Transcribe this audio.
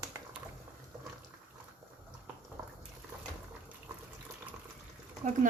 Bakın.